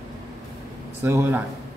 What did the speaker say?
折回来。